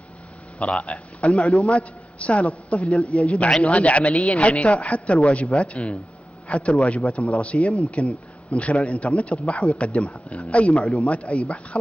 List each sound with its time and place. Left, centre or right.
0.6 s a man's voice: left
1.4 s a man's voice: centre